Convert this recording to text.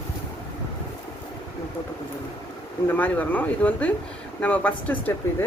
போட்டு கொஞ்சம் இந்த மாதிரி வரணும். இது வந்து நம்ம ஃபஸ்ட்டு ஸ்டெப். இது.